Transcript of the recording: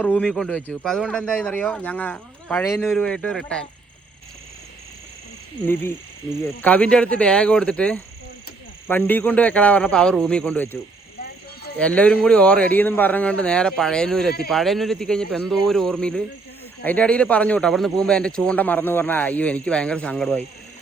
റൂമിൽ കൊണ്ട് വെച്ചു. അപ്പം അതുകൊണ്ട് എന്തായെന്നറിയോ, ഞങ്ങൾ പഴയന്നൂരുമായിട്ട് റിട്ടേൺ. നിവി കവിന്റെ അടുത്ത് ബാഗ് കൊടുത്തിട്ട് വണ്ടി കൊണ്ട് വെക്കടാ പറഞ്ഞപ്പോൾ അവർ റൂമിൽ കൊണ്ട് വെച്ചു. എല്ലാവരും കൂടി ഓർ എടിയെന്നും പറഞ്ഞുകൊണ്ട് നേരെ പഴയന്നൂരെത്തി. പഴയന്നൂരെത്തി കഴിഞ്ഞപ്പോൾ എന്തോ ഒരു ഓർമ്മയിൽ അതിന്റെ ഇടയിൽ പറഞ്ഞു കേട്ടോ, അവിടുന്ന് പോകുമ്പോൾ എന്റെ ചൂണ്ട മറന്നു പറഞ്ഞാൽ അയ്യോ എനിക്ക് ഭയങ്കര സങ്കടമായി.